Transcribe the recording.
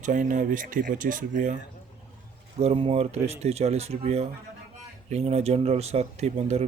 China 20થી 25 રૂપિયા, ગરમર 30થી 40 રૂપિયા, રીંગણા જનરલ 7થી 15.